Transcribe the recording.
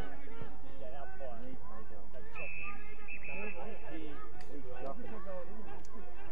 That umpire checking.